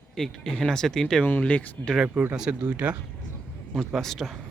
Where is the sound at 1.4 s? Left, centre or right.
Left.